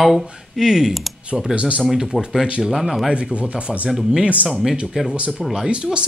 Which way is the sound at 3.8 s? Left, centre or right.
Centre.